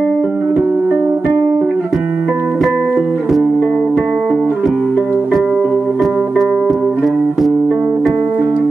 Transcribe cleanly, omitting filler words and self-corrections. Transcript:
(no speech)